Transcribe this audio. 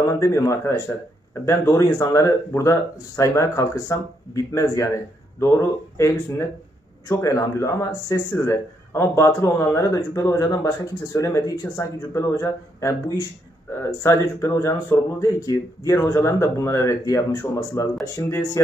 Zaman demiyorum arkadaşlar. Ben doğru insanları burada saymaya kalkışsam bitmez yani. Doğru ehl-i sünnet çok elhamdülillah ama sessizler. Ama batıl olanlara da Cübbeli Hoca'dan başka kimse söylemediği için sanki Cübbeli Hoca, yani bu iş sadece Cübbeli Hoca'nın sorumluluğu değil ki, diğer hocaların da bunlara reddi yapmış olması lazım. Şimdi